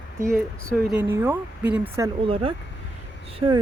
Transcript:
Diye söyleniyor bilimsel olarak. Şöyle.